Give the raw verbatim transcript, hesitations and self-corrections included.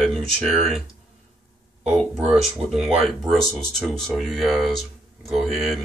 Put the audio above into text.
That new cherry oak brush with them white bristles too. So you guys go ahead.